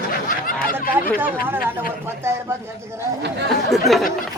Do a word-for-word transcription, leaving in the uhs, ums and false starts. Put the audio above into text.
அந்த காட்டி தான் ஓனர் ஆண்ட ஒரு பத்தாயிரம் ரூபாய் கேட்டுக்கிறேன்.